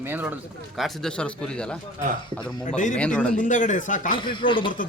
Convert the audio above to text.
Main road Kadasiddeshwara school ಇದೆಯಲ್ಲ, ಅದ್ರ ಮುಂಭಾಗ ಮೇನ್ ರೋಡ್. ಮುಂದಗಡೆ ಕಾಂಕ್ರೀಟ್ ರೋಡ್ ಬರ್ತದೆ.